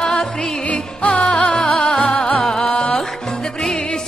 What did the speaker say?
άκρη, αχ, δεν βρίσκω.